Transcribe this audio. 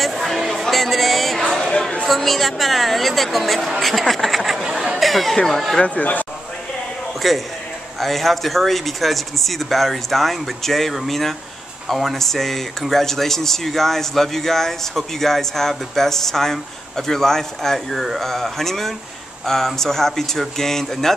Tendré comida para darles de comer. Okay, ma, gracias. Okay, I have to hurry because you can see the battery's dying, but Jay, Romina, I want to say congratulations to you guys. Love you guys. Hope you guys have the best time of your life at your honeymoon. I'm so happy to have gained another.